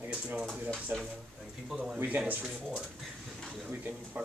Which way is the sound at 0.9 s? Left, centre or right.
Right.